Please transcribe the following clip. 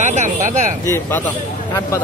বাদাম বাদাম। জি, বাদাম, কাঠ বাদাম।